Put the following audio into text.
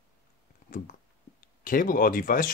The cable or device